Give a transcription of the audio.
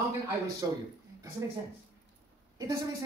Mountain I will show you. Doesn't make sense. It doesn't make sense.